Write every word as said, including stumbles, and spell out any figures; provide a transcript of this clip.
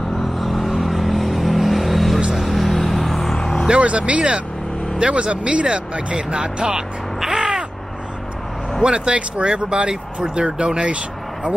What is that? There was a meetup. There was a meetup. I cannot talk. Ah! Want to thanks for everybody for their donation. I